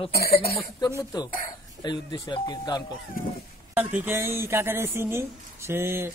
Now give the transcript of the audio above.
নতুন করে মসজিদ করবো তো এই উদ্দেশ্যে আর কি দান করছে। থেকে এই কাকারে চিনি, সে।